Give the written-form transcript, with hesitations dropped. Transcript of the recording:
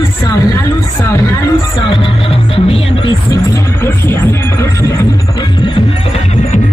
Sound, Lalu Sound, Lalu Sound, BMP 6 Pokhia.